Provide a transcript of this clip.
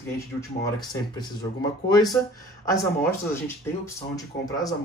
Cliente de última hora que sempre precisa de alguma coisa. As amostras, a gente tem a opção de comprar as